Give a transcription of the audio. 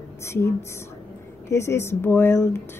Seeds. This is boiled.